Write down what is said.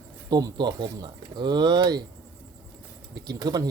ต้มตัวผมน่ะ เอ้ย ได้กินคือมัน